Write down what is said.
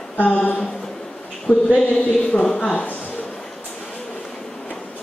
Could benefit from art.